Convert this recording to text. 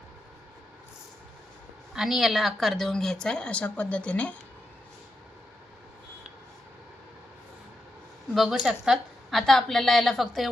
आणि याला आकार देऊन घ्यायचा आहे अशा पद्धतीने. बघू शकतात. आता आपल्याला याला फक्त.